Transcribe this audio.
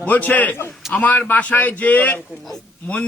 বলছে আমার বাসায় যে।